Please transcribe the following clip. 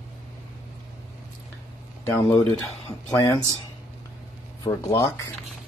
Downloaded plans for a Glock.